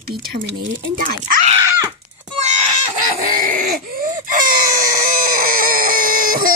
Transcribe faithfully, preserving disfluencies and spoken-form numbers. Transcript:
Be terminated and die. Ah!